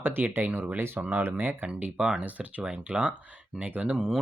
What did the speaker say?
48,500 விலை சொன்னாலுமே கண்டிப்பாக அனுசரித்து வாங்கிக்கலாம். இன்றைக்கி வந்து 3.